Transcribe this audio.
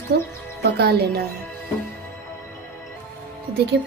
इसको पका लेना है। तो देखिए।